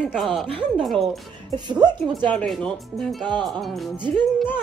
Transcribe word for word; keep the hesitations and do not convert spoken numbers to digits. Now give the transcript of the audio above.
なんか、なんだろう、すごい気持ち悪いの。なんか、あの、自分が。